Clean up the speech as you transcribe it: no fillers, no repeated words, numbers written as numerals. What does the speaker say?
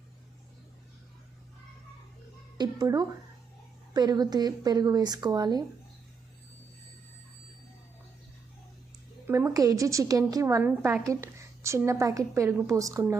ఇప్పుడు పెరుగు వేసుకోవాలి. మేము కేజీ చికెన్కి 1 ప్యాకెట్ చిన్న ప్యాకెట్ పెరుగు పోసుకున్నాం.